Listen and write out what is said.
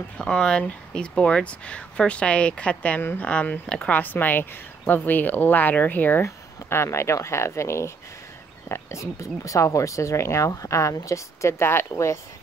On these boards. First I cut them across my lovely ladder here. I don't have any sawhorses right now. Just did that with